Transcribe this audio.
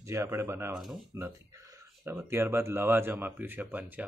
જે આપણે બનાવવાનું નથી, બરાબર. ત્યારબાદ લવાજમ આપ્યું છે 55.